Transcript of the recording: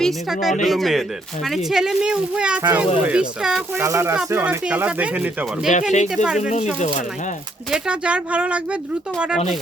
20 টাকায় পেয়ে যাবেন। এগুলো মেয়েদের। মানে ছেলে মেয়ে উভয় আছে, এগুলো হ্যাঁ, উভয় আছে। 20 টাকা করে কিন্তু কালার আছে, অনেক আপনারা পেয়ে যাবেন। কালার দেখে নিতে পারবেন। দেখে নিতে পারবেন, ব্যবসায়িকদের জন্য নিতে পারেন। সমস্যা নাই। হ্যাঁ। যেটা যার ভালো লাগবে দ্রুত অর্ডার। অনেক।